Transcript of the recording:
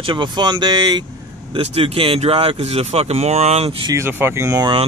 Much of a fun day. This dude can't drive because he's a fucking moron. She's a fucking moron.